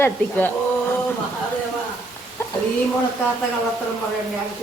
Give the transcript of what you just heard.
കത്തിക്കുക. ഓ മഹാദേവ, സ്ത്രീ മുടക്കാത്ത കള്ളത്തരം പറയണ്ടേ.